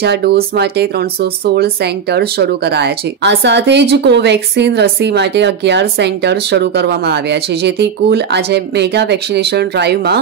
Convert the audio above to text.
Dose માટે 316 centre શરૂ કરાયા છે. આ સાથે જ કોવેક્સિન રસી માટે 11 સેન્ટર શરૂ કરવામાં આવ્યા છે, જેથી કુલ આજે મેગા વેક્સિનેશન ડ્રાઈવમાં.